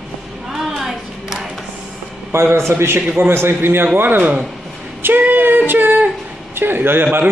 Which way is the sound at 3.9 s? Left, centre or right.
Right.